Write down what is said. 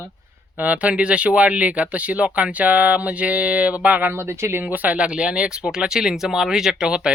थंडी जशी वाढली का तशी लोकांच्या म्हणजे बागांमध्ये चिलिंग घुसायला लागली आणि एक्सपोर्टला चिलिंगचं माल रिजेक्ट होत आहे.